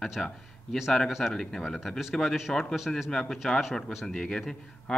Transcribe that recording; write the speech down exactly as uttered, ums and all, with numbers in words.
अच्छा, ये सारा का सारा लिखने वाला था। फिर उसके बाद जो शॉर्ट क्वेश्चन, इसमें आपको चार शॉर्ट क्वेश्चन दिए गए थे।